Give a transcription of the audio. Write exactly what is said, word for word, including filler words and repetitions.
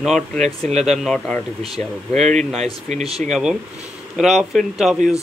Not rexine leather, not artificial, very nice finishing এবং rough and tough use.